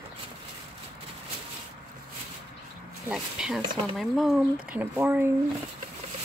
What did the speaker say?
Black pants for my mom, kind of boring.